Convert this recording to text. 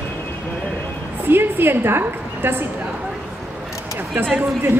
Vielen, vielen Dank, dass Sie da waren. Ja, das wir.